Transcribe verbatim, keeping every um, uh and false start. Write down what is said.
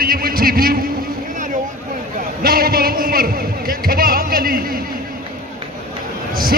Yi minti biyu na Umar Umar, ka ba hankali.